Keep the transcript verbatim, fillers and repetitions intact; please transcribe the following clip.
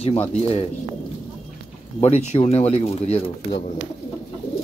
मादी है, बड़ी अच्छी उड़ने वाली कबूतरी है दोस्तों, ज़बरदस्त।